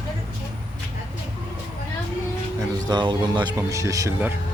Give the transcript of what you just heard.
Henüz daha olgunlaşmamış yeşiller.